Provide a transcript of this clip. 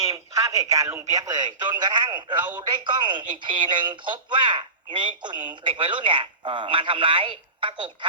ภาพเหตุการณ์ลุงเปียกเลย จนกระทั่งเราได้กล้องอีกทีหนึ่งพบว่ามีกลุ่มเด็กวัยรุ่นเนี่ยมาทำร้ายประกบ